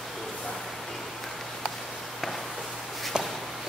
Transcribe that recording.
Tuhan.